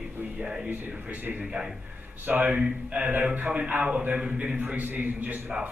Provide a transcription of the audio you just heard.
We used it in a pre-season game. So they were coming out of, they would have been in pre-season just about.